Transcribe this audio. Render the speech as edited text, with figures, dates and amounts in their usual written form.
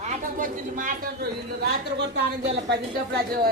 ఆటకు వచ్చింది మాట్లాడరు వీళ్ళు. రాత్రి కూడా స్నానం చేయాలి 10 అది.